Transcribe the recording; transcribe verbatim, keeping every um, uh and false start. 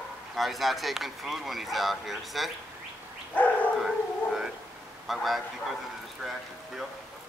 Now he's not taking food when he's out here. Sit. Good, good. Bye bye, because of the distractions. Heel.